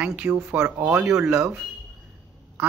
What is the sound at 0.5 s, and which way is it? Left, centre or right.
Speech, right.